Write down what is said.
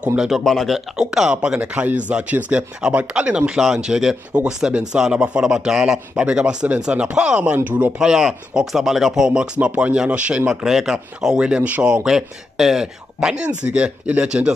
Khumbula into yokubana ke uKappa ke neKaizer Chiefs ke abaqali namhlanje ke ukusebenzisana. Abafana abadala babeke basebenzisana phaa mandulo phaya, kwakusabaleka phaa uMax Maponyane, Shane McGregor, oWilliam Shongwe, baninzi ke iilegend.